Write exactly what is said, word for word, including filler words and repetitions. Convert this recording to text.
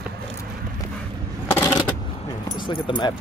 Here, just look at the map.